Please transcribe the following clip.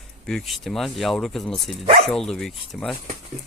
Büyük ihtimal. Yavru kızmasıydı. Dişi oldu büyük ihtimal.